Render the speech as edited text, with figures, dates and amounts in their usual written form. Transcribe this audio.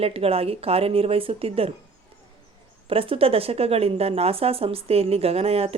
ಪೈಲಟ್ಗಳಾಗಿ ಕಾರ್ಯನಿರ್ವಹಿಸುತ್ತಿದ್ದರು. ಪ್ರಸ್ತುತ ದಶಕಗಳಿಂದ ನಾಸಾ ಸಂಸ್ಥೆಯಲ್ಲಿ ಗಗನಯಾತ್ರಿ.